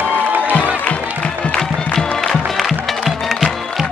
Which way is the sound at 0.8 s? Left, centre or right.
Left.